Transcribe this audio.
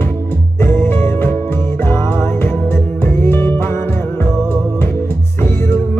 தேவபிதா எந்தன் மேய்ப்பனல்லோ. சிறு.